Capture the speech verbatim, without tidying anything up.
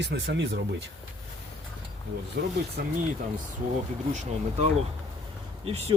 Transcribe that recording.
Самі зробити. От, зробити самі там з свого підручного металу. І все.